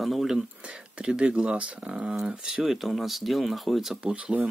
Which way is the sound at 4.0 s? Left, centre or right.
Centre.